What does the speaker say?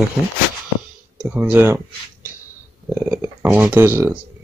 দেখো তখন যে আমাদের।